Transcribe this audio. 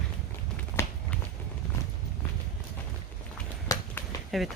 Evet.